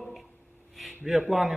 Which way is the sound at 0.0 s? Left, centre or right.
Centre.